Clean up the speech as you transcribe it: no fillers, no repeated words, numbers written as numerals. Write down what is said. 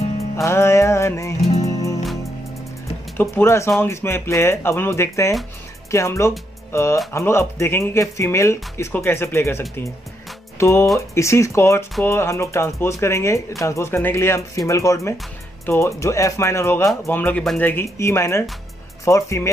आया नहीं। तो पूरा सॉन्ग इसमें प्ले है। अब हम लोग देखते हैं कि हम लोग अब देखेंगे कि फीमेल इसको कैसे प्ले कर सकती हैं। तो इसी कॉर्ड्स को हम लोग ट्रांसपोज करेंगे। ट्रांसपोज करने के लिए हम फीमेल कॉर्ड में, तो जो F minor होगा वो हम लोग की बन जाएगी E minor for female.